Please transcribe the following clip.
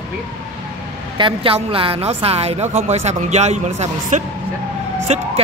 Cam trong là nó xài, nó không phải xài bằng dây mà nó xài bằng xích. Xích.